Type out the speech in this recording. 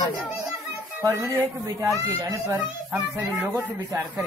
जाएगा। फॉर्मूले है कि विचार किए जाने पर हम सभी लोगों से विचार करें।